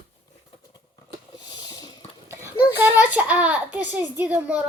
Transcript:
Ну, коротше, а ти ще з Дідом Морозом.